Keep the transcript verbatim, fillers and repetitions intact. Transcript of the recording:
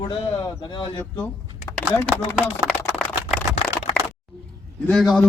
కూడా ధన్యవాదాలు చెప్తూ ఇలాంటి ప్రోగ్రామ్స్ ఇదే కాదు.